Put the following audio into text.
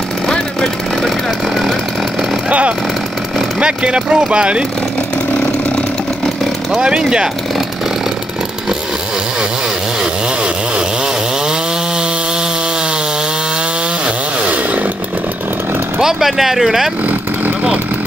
Majdnem megy úgy, mint a 95-ös. Meg kéne próbálni. Na majd mindjárt. Van benne erő, nem? Ebben van.